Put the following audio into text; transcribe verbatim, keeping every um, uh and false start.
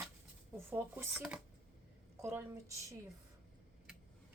У фокусі король мечів.